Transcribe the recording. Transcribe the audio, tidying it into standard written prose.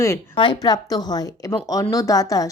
ক্ষয়প্রাপ্ত হয় এবং অন্নদাতা।